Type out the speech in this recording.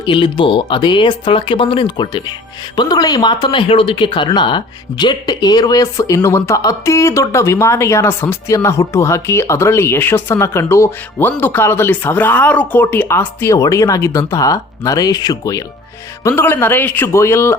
ಎಲ್ಲಿದ್ವೋ ಅದೇ ಸ್ಥಳಕ್ಕೆ ಬಂದು ನಿಂತ್ಕೊಳ್ತೇವೆ. ಬಂಧುಗಳೇ, ಈ ಮಾತನ್ನ ಹೇಳೋದಕ್ಕೆ ಕಾರಣ ಜೆಟ್ ಏರ್ವೇಸ್ ಎನ್ನುವಂಥ ಅತಿ ದೊಡ್ಡ ವಿಮಾನಯಾನ ಸಂಸ್ಥೆಯನ್ನ ಹುಟ್ಟು ಹಾಕಿ ಅದರಲ್ಲಿ ಯಶಸ್ಸನ್ನ ಕಂಡು ಒಂದು ಕಾಲದಲ್ಲಿ ಸಾವಿರಾರು ಕೋಟಿ ಆಸ್ತಿಯ ಒಡೆಯನಾಗಿದ್ದಂತಹ ನರೇಶ್ ಗೋಯಲ್. ಬಂಧುಗಳೇ, ನರೇಶ್ ಗೋಯಲ್.